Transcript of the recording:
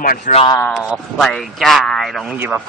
Montreal. Like, I don't give a